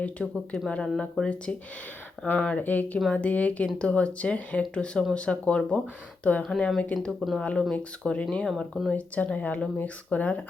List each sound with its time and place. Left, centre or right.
0.0 s speech: centre
7.2 s speech: centre
7.7 s speech: centre
8.9 s speech: centre